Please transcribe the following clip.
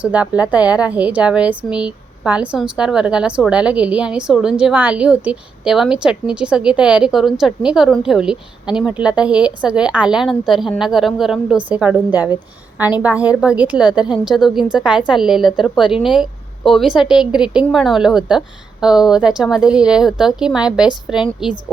सुद्धा आपला तयार आहे. ज्यावेळेस मी बालसंस्कार वर्गाला सोडायला गेली आणि सोडून जेव्हा आली होती तेव्हा मी चटणीची सगळी तयारी करून चटणी करून ठेवली आणि म्हटलं आता हे सगळे आल्यानंतर ह्यांना गरम गरम डोसे काढून द्यावेत. आणि बाहेर बघितलं तर ह्यांच्या दोघींचं काय चाललेलं, तर परीने ओवीसाठी एक ग्रीटिंग बनवलं होतं. त्याच्यामध्ये लिहिलं होतं की "My best friend is."